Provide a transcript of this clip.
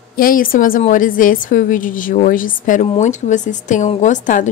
E é isso, meus amores, esse foi o vídeo de hoje. Espero muito que vocês tenham gostado.